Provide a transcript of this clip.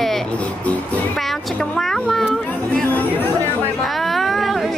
Brown chicken wow wow. Oh.